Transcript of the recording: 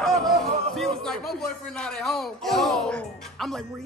She was like, my boyfriend not at home. Oh. I'm like, where